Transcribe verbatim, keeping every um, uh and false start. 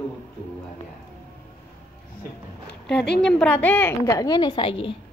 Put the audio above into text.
Lucu hari-hari. Sip. Berarti nyemprotnya enggak ngene saiki.